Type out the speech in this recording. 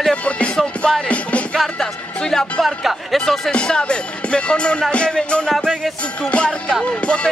Porque son pares, como cartas, soy la barca, eso se sabe. Mejor no navegues sin tu barca. Vos.